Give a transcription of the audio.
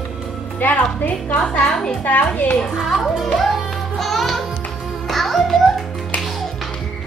Ra đọc tiếp, có 6 thì 6 gì?